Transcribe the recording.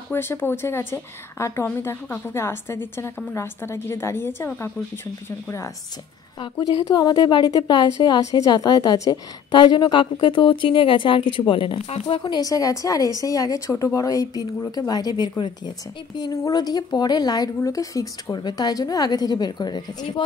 কাকু এসে পৌঁছে গেছে, আর টমি দেখো কাকুকে আসতে দিচ্ছে না, কেমন রাস্তাটা ঘিরে দাঁড়িয়েছে, আবার কাকুর পিছন পিছন করে আসছে। কাকু যেহেতু আমাদের বাড়িতে প্রায়শই আসে, যাতায়াত আছে, তাই জন্য কাকুকে তো চিনে গেছে, আর কিছু বলে না। কাকু এখন এসে গেছে, আর এসেই আগে ছোট বড় এই পিনগুলোকে বাইরে বের করে দিয়েছে। এই পিনগুলো দিয়ে পরে লাইটগুলোকে ফিক্সড করবে, তাই জন্য আগে থেকে বের করে রেখেছে। এই।